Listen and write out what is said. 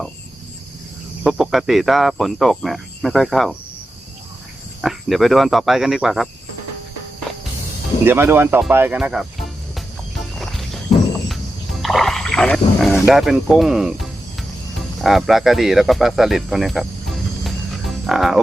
เพราะปกติถ้าฝนตกเนี่ยไม่ค่อยเข้า อ่ะเดี๋ยวไปดูอันต่อไปกันดีกว่าครับ เดี๋ยวมาดูอันต่อไปกันนะครับ อันนี้ได้เป็นกุ้ง ปลากระดีแล้วก็ปลาสลิดพวกนี้ครับ